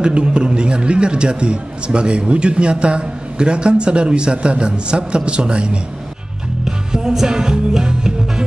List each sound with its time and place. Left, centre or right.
0.0 s a man's voice: right
6.6 s music: centre